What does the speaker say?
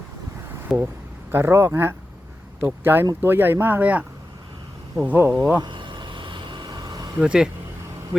โอ้กระรอกฮะ ตกใจมันตัวใหญ่มากเลยอะ โอ้โห ดูสิ